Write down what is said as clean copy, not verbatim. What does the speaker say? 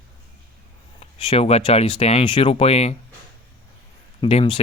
शेवगा 40 ते 80 रुपये. ढिमसे.